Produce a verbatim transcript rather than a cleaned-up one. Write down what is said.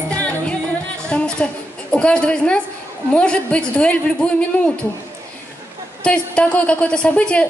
Потому что у каждого из нас может быть дуэль в любую минуту. То есть такое какое-то событие.